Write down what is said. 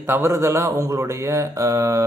தவறுதலாக உங்களுடைய